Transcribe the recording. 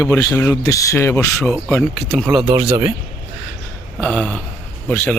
বরিশালের উদ্দেশ্যে অবশ্য কীর্তনখোলা 10 যাবে। বরিশালের।